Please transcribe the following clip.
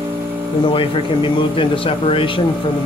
Then the wafer can be moved into separation from the